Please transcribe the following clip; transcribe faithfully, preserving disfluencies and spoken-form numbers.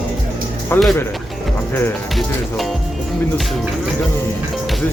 팔 레벨에 앞에 미술에서 오픈 빈도수 굉장히 자주.